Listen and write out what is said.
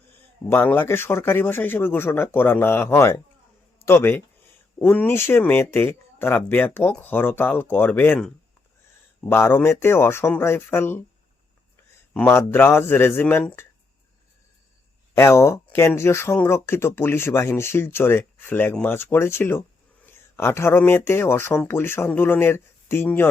বাংলাকে সরকারি ভাষা হিসেবে ঘোষণা করা না হয়, তবে 19শে মেতে তারা ব্যাপক হরতাল করবেন। 12 মেতে অসম রাইফেল, মাদ্রাজ রেজিমেন্ট ও কেন্দ্রীয় সংরক্ষিত পুলিশ বাহিনী শিলচরে ফ্ল্যাগ মার্চ করেছিল। 18 মেতে অসম পুলিশ আন্দোলনের তিনজন।